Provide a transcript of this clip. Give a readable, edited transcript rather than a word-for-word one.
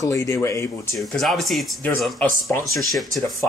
They were able to, because obviously there's a sponsorship to the fight.